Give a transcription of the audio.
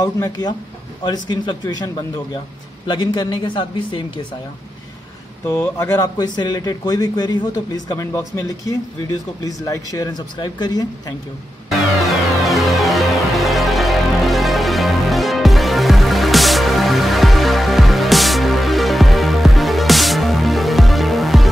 Out मैं किया और स्क्रीन फ्लक्चुएशन बंद हो गया। प्लगइन करने के साथ भी सेम केस आया। तो अगर आपको इससे रिलेटेड कोई भी क्वेरी हो तो please comment box में लिखिए। वीडियोस को please like, share and subscribe करिए। Thank you.